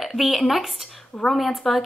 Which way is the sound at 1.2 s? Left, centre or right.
Left.